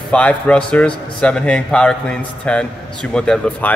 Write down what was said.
5 thrusters, 7 hang power cleans, 10 sumo deadlift high.